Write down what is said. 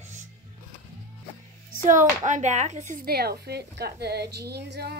So I'm back. This is the outfit. Got the jeans on.